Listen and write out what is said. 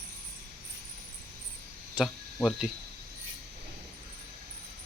जा वरती.